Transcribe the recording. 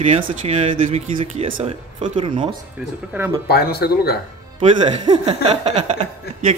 Criança tinha 2015 aqui, essa foi a altura nossa, cresceu pra caramba. O pai não saiu do lugar. Pois é. E aqui